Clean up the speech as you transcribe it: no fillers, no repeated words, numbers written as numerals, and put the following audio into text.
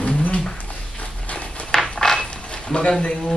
Maganda yung